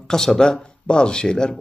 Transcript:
Kasada bazı şeyler.